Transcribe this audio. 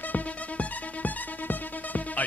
(no speech)